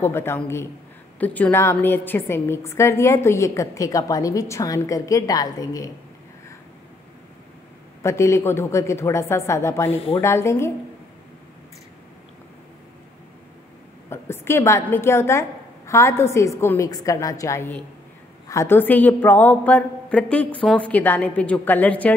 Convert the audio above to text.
बताऊंगी। तो चूना हमने अच्छे से मिक्स कर दिया है, तो ये कत्थे का पानी भी छान करके डाल देंगे। पतीले को धोकर के थोड़ा सा सादा पानी और डाल देंगे। और उसके बाद में क्या होता है, हाथों से इसको मिक्स करना चाहिए। हाथों से ये प्रॉपर प्रत्येक सौंफ के दाने पे जो कलर चढ़।